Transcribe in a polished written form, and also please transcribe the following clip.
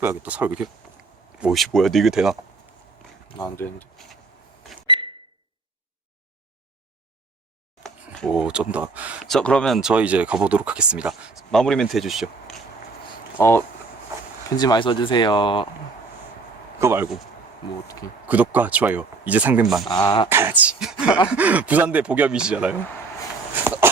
빼야겠다. 살 왜 이렇게. 오씨, 뭐야, 니 이거 되나? 나 안 되는데. 오, 쩐다. 자, 그러면 저 이제 가보도록 하겠습니다. 마무리 멘트 해주시죠. 편지 많이 써주세요. 그거 말고. 뭐 어떻게? 구독과 좋아요. 이제 상대방 아. 가야지. 부산대 보겸이시잖아요.